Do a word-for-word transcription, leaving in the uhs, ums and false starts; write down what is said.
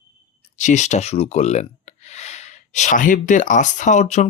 চেষ্টা শুরু করলেন। সাহেবদের আস্থা অর্জন।